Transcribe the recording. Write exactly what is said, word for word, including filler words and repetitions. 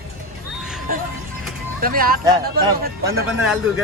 તમે આટલા ડબલ વખત પંદર પંદર હાલ દઉં.